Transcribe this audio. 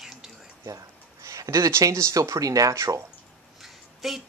Can do it. Yeah. And do the changes feel pretty natural? They